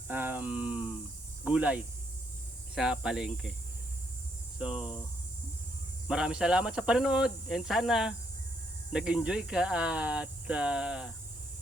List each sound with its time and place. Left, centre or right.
0.1 s speech: centre
6.1 s speech: centre